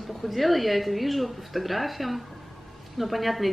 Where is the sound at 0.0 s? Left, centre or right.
Centre.